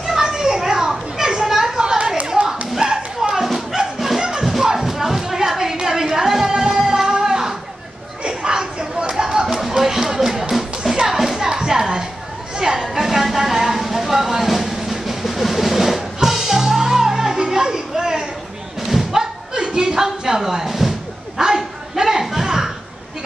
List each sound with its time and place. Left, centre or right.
0.0 s children playing: centre
1.8 s a sound: centre
2.8 s bow-wow: centre
3.8 s music: centre
7.1 s a sound: centre
10.8 s music: centre
12.5 s a sound: centre
12.9 s music: centre
18.9 s thump: centre
19.5 s chuckle: centre
21.4 s bow-wow: centre